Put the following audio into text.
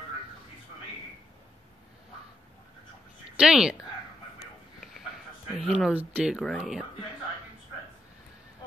Dang it. He knows dig, right? Yep.